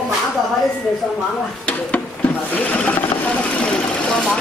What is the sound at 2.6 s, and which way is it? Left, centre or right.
Sewing machine, left.